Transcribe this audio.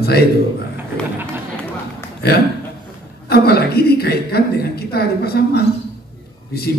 Saya itu, ya. Apalagi dikaitkan dengan kita di Pasaman. Visi.